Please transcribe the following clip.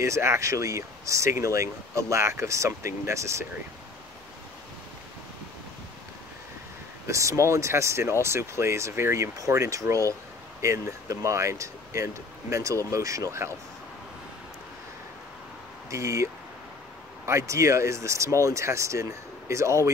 Is actually signaling a lack of something necessary. The small intestine also plays a very important role in the mind and mental emotional health. The idea is the small intestine is always